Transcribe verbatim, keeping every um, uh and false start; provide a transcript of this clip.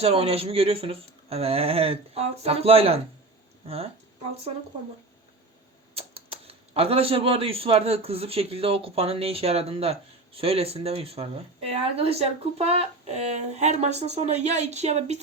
Oynayışımı görüyorsunuz. Evet. Altı tane Taklayla. Ha? altı tane kupam var. Arkadaşlar, bu arada Yusuf Arda hızlı bir şekilde o kupanın ne işe yaradığını da söylesin, değil mi Yusuf Arda? Ee, arkadaşlar kupa e, her maçtan sonra ya iki ya da bir.